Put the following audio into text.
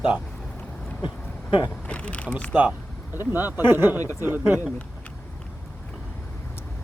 Kamusta? Alam na, pag ano, may kasunod na yun eh.